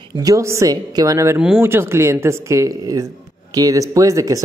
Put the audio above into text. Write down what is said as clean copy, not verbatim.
Yo sé que van a haber muchos clientes que después de que se